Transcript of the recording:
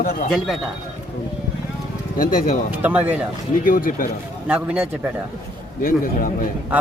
జల్లిపేట. ఎంత వేసావా? 90,000. నీకెవరు చెప్పారు? నాకు వినోద్ చెప్పాడు. ఏం చేశాడు అబ్బాయి? ఆ.